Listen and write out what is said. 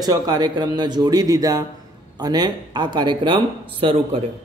છ કાર્યક્રમને જોડી દીધા અને આ કાર્યક્રમ શરૂ કર્યો.